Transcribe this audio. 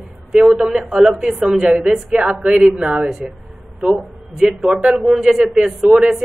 તે હું તમને અલગથી સમજાવી દઈશ કે આ કઈ રીતના આવે છે. તો જે ટોટલ ગુણ જે છે તે 100 રહેશે.